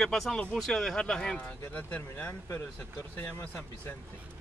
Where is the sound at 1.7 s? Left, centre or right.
Left.